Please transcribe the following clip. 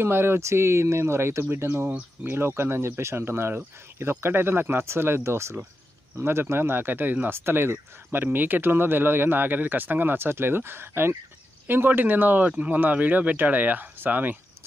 మరి వచ్చి నేను రైతు బిడ్డను మీలో ఒక్కని చెప్పేసి అంటున్నాడు. ఇది ఒక్కటైతే నాకు నచ్చలేదు దోస్తులు, ఉందా చెప్తున్నా, నాకైతే ఇది నచ్చలేదు. మరి మీకు ఎట్లుందో తెలియదు కానీ నాకైతే ఇది ఖచ్చితంగా నచ్చట్లేదు. అండ్ ఇంకోటి, నేను మొన్న వీడియో పెట్టాడయ్యా స్వామి.